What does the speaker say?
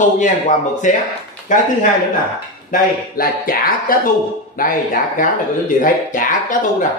Thu nha, và mực xé. Cái thứ hai nữa nè, đây là chả cá thu. Đây chả cá này cô chú chị thấy chả cá thu nè.